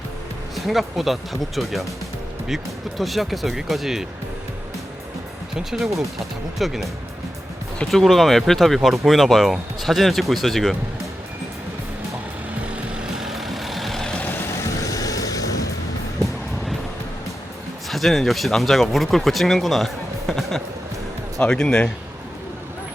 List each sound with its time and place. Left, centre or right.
0.5 s speech: centre
3.0 s speech: centre
5.5 s speech: centre
13.0 s vehicle: centre
14.2 s vehicle: left
14.8 s a sound: left
17.8 s speech: centre